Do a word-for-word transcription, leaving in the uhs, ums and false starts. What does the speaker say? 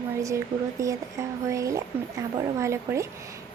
মরিচের গুঁড়ো দিয়ে দেওয়া হয়ে গেলে আমি আবারও ভালো করে।